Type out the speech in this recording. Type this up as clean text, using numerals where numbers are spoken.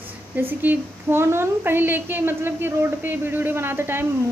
जैसे कि फ़ोन वोन कहीं लेके, मतलब कि रोड पे वीडियो वीडियो बनाते टाइम।